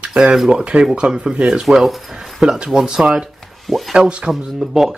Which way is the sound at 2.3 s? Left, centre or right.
Centre.